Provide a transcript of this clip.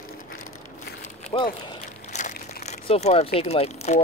Well, so far I've taken like 4